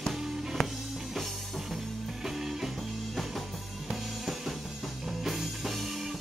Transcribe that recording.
(no speech)